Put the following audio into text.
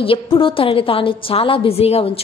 ఎప్పుడూ తనని తాను చాలా బిజీగా ఉంచు.